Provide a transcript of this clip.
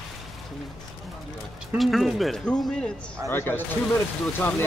2 minutes. 2 minutes. 2 minutes. All right, guys, 2 minutes until the top of the